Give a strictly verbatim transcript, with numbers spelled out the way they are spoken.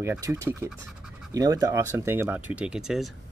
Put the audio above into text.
We got two tickets. You know what the awesome thing about two tickets is?